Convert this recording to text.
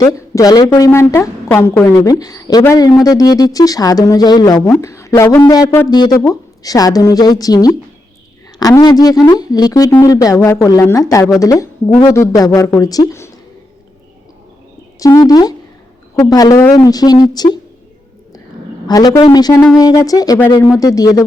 জলের পরিমাণটা কম করে নেবেন। এবার এর মধ্যে দিয়ে দিচ্ছি স্বাদ অনুযায়ী লবণ। লবণ দেওয়ার পর দিয়ে দেবো স্বাদ অনুযায়ী চিনি। আমি আজ এখানে লিকুইড মিল্ক ব্যবহার করলাম না, তার বদলে গুঁড়ো দুধ ব্যবহার করেছি। চিনি দিয়ে খুব ভালোভাবে মিশিয়ে নিচ্ছি। ভালো করে মেশানো হয়ে গেছে। এবার এর মধ্যে দিয়ে দেবো।